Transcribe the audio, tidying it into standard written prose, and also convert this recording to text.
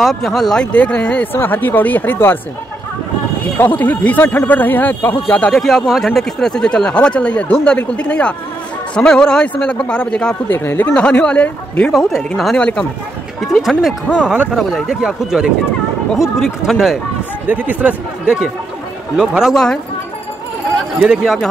आप यहाँ लाइव देख रहे हैं इस समय हर की पौड़ी हरिद्वार से। बहुत ही भीषण ठंड पड़ रही है, बहुत ज़्यादा। देखिए आप वहाँ झंडे किस तरह से जो चल रहे हैं, हवा चल रही है, धूम बिल्कुल दिख नहीं रहा। समय हो रहा है इस समय लगभग 12 बजे का, आप खुद देख रहे हैं। लेकिन नहाने वाले भीड़ बहुत है, लेकिन नहाने वाले कम है। इतनी ठंड में कहाँ हालत खराब हो जाएगी। देखिए आप खुद जो है, देखिए बहुत बुरी ठंड है। देखिए किस तरह से, देखिए लोग भरा हुआ है। ये देखिए आप यहाँ।